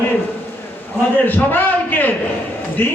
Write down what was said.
আমাদের সবাইকে।